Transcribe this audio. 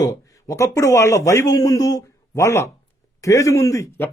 ఒకప్పుడు వాళ్ళ వైభవం ముందు, వాళ్ళ క్రేజ్ ముందు.